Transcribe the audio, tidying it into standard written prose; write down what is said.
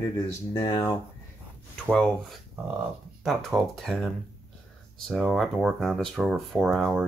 It is now 12, about 12:10. So I've been working on this for over 4 hours.